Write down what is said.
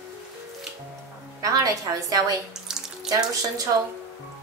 然后来调一下味，加入生抽。